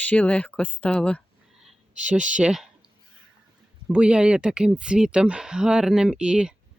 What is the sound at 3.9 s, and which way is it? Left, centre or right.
Speech, centre.